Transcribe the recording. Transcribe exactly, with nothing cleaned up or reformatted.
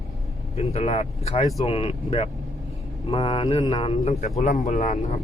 เป็นตลาดขายส่งแบบ มาเนิ่นนานตั้งแต่โบราณโบราณนะครับ